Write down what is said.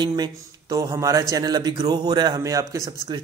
में। तो हमारा चैनल अभी ग्रो हो रहा है, हमें आपके सब्सक्रिप्शन।